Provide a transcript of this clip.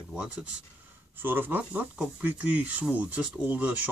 And once it's sort of not completely smooth, just all the